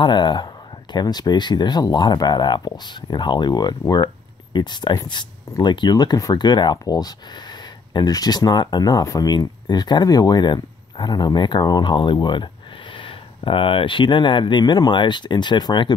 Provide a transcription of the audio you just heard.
Of Kevin Spacey, there's a lot of bad apples in Hollywood where it's like you're looking for good apples and there's just not enough. I mean, there's got to be a way to, I don't know, make our own Hollywood. She then added, they minimized and said Franco